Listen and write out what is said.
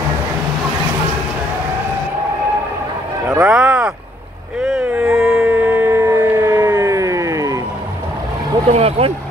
Tara! Eh! Ito mga kwan?